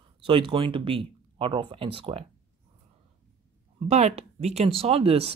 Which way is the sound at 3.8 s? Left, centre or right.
Right.